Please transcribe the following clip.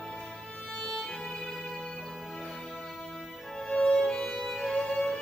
(no speech)